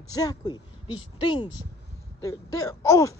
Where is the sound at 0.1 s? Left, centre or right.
Centre.